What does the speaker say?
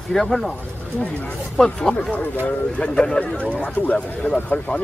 一点膨胀，5斤不错。前几天这里头他妈都来过，这边可是上。